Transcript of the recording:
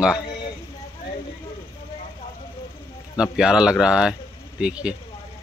इतना प्यारा लग रहा है, देखिए।